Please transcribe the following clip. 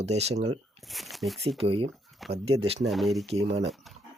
പ്രദേശങ്ങൾ മെക്സിക്കോയും മധ്യ ദക്ഷിണ അമേരിക്കയുമാണ്.